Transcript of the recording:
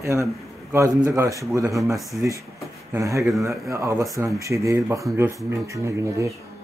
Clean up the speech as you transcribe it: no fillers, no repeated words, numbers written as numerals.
Yəni qazimizə qarşı bu qədər hörmətsizlik, yəni həqiqətən ağla sığan bir şey deyil. Baxın, görürsünüz, mümkün günədir.